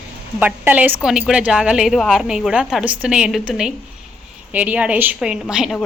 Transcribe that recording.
బట్టలు వేసుకొని కూడా జాగలేదు, ఆరినాయి కూడా తడుస్తున్నాయి, ఎండుతున్నాయి. ఎడియాడేసిపోయిండు మా ఆయన కూడా.